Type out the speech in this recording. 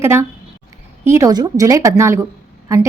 కదా. ఈరోజు జూలై 14 అంటే.